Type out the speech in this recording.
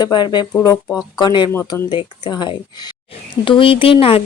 পারবে পুরো পপকর্নের মতন দেখতে হয়। 2 দিন আগে।